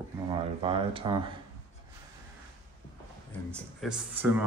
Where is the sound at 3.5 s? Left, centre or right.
Centre.